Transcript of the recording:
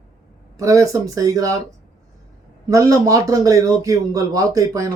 பிரவேசம் செய்கிறார். நல்ல மாற்றங்களை நோக்கி உங்கள் வாழ்க்கை பயணம்.